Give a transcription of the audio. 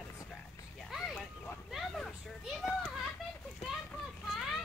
A scratch. Yeah. Hey, Why don't you walk around your shirt? Do you know what happened to Grandpa's hat?